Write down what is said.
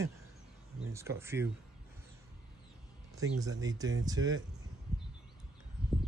I mean, it's got a few things that need doing to it.